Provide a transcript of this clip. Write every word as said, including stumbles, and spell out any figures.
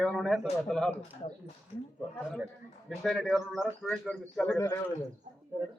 ఏమైనా ఉన్నాయా సార్ సలహాలు? మిస్ అయినట్టు ఎవరైనా ఉన్నారా? స్టూడెంట్స్ ఎవరు మిస్ కాలేదు కదా?